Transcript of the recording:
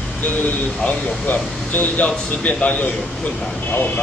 就是好像有困难，就是要吃便当又有困难，然后我们。